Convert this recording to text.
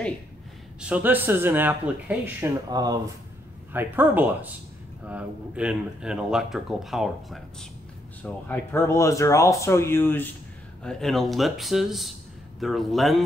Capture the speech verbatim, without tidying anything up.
Shape. So this is an application of hyperbolas uh, in, in electrical power plants. So hyperbolas are also used uh, in ellipses. They're lens.